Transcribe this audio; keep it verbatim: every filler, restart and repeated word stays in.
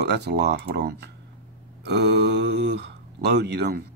That's a lie. Hold on. Uh, load, you dumb.